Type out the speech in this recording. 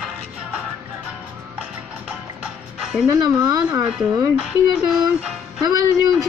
Ganda naman, Arthur. Hey, Arthur. Naman yung